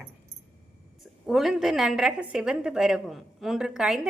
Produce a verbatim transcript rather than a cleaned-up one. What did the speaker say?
உளுந்து நன்றாக சிவந்து வரவும் மூன்று காய்ந்த.